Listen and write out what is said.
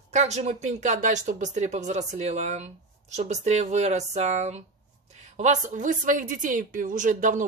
Как же ему пенька дать, чтобы быстрее повзрослела, чтобы быстрее выросла? Вы своих детей уже давно.